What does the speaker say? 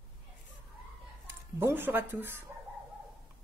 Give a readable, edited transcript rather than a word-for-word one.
Bonjour à tous.